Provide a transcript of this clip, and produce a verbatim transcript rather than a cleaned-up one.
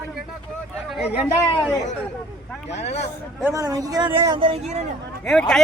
మనం ఎక్కిరా రే, అందరు ఎక్కిరా. ఏమిటి?